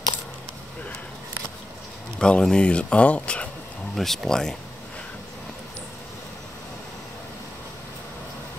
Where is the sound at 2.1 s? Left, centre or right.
Centre.